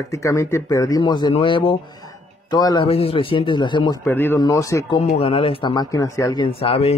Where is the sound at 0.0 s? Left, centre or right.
Centre.